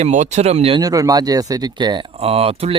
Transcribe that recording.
모처럼 연휴를 맞이해서 이렇게 둘레.